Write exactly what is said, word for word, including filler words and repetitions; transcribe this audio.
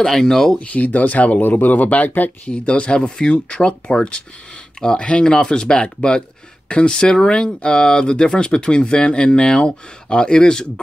I know he does have a little bit of a backpack. He does have a few truck parts uh, hanging off his back, but considering uh, the difference between then and now, uh, it is